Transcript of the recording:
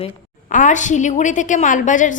আর শিলিগুড়ি থেকে মালবাজার।